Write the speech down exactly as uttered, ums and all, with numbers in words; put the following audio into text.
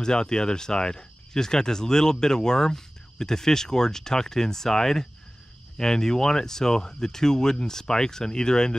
Out the other side. Just got this little bit of worm with the fish gorge tucked inside, and you want it so the two wooden spikes on either end of